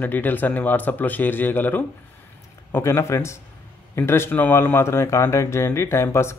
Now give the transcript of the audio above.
Details అన్ని వాట్సాప్లో share చేయగలరు. ఓకేనా ఫ్రెండ్స్? ఇంట్రెస్ట్ ఉన్న వాళ్ళు మాత్రమే కాంటాక్ట్ చేయండి. టైంపాస్.